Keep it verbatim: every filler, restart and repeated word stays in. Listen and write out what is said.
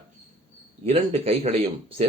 இரண்டு கைகளையும்.